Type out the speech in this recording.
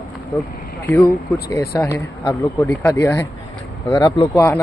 तो व्यू कुछ ऐसा है, आप लोग को दिखा दिया है। अगर आप लोग को आना।